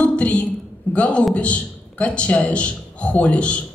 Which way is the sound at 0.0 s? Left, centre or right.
Centre.